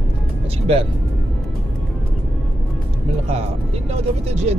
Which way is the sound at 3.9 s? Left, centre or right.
Right.